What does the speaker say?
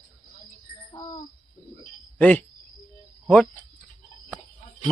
ए होट.